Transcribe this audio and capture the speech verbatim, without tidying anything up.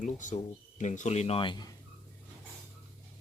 ลูกสูบ หนึ่งโซลินอยด์